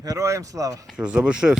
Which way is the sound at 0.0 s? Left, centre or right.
Right.